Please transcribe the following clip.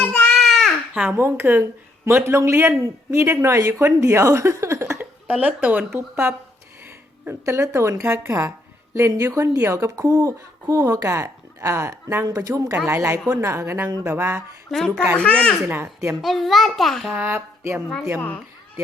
5 โมงครึ่งหมดโรงเรียนมีเด็กน้อยอยู่คนเดียว ตะละโตนปุ๊บปั๊บ ตะละโตนคักค่ะ เล่นอยู่คนเดียวกับครูครูเขาก็ นั่งประชุมกันหลายๆคนเนาะก็นั่งแบบว่าสรุปการเรียนจังซี่นะเตรียม ครับ เตรียม